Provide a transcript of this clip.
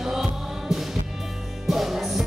Por las